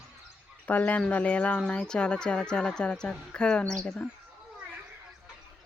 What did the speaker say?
పల్లె అందాలు ఎలా ఉన్నాయి? చాలా చాలా చాలా చాలా చక్కగా ఉన్నాయి కదా.